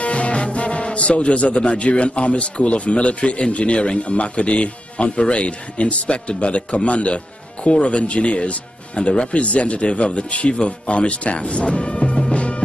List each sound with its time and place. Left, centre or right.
0.0 s music: left
1.8 s speech: left